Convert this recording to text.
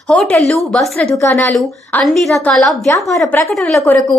హోటళ్లు, వస్త్ర దుకాణాలు, అన్ని రకాల వ్యాపార ప్రకటనల కొరకు.